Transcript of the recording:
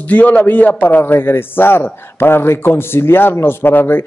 Dio la vía para regresar, para reconciliarnos, para